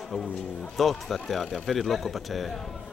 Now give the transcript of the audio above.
We thought that they are very local, but